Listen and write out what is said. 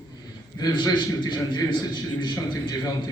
We wrześniu 1979.